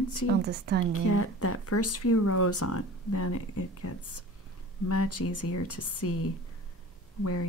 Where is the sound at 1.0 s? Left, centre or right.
Left.